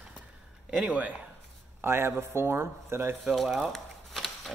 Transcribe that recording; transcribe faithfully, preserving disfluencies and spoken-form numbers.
Anyway, I have a form that I fill out.